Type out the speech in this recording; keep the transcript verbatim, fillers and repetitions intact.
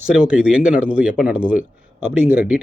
சரி, ஓகே, இது எங்கே நடந்தது, எப்போ நடந்தது அப்படிங்கிற.